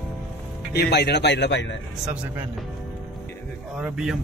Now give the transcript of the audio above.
ये भाई भाई भाई सबसे पहले। और अभी हम।